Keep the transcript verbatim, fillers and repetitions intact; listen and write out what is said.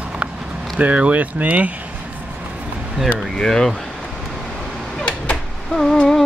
Bear with me. There we go. Oh.